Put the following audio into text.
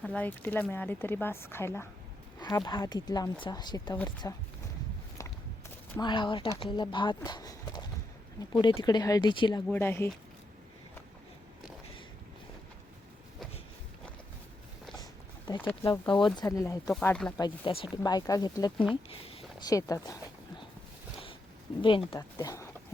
मला एकटीला मिळाली तरी बास खायला. हा भात इथला आमचा शेतावरचा माळावर टाकलेला भात. आणि पुढे तिकडे हळदीची लागवड आहे. त्याच्यातला गवत झालेला आहे, तो काढला पाहिजे. त्यासाठी बायका घेतल्यात मी शेतात, बेनतात त्या.